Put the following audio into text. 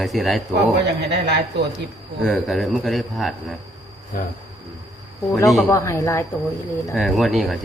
ซื้อหลายตัว ก็อยากให้ได้หลายตัวที่ เออก็เลยมันก็เลยพลาดนะ ครับ ปูเราก็บ่ให้หลายตัวอีหลีล่ะ เอองวดนี้ก็